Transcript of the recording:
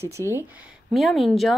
میام اینجا.